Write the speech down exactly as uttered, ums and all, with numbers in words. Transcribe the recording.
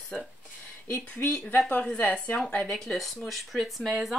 Ça. Et puis, vaporisation avec le Smoosh Spritz maison.